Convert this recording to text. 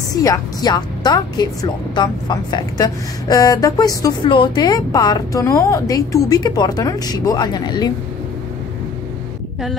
Sia chiatta che flotta, fun fact. Da questo flote partono dei tubi che portano il cibo agli anelli.